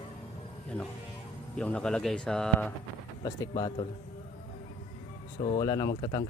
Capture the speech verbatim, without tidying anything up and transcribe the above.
Yan o, yung nakalagay sa plastic bottle. So wala na magtatangka.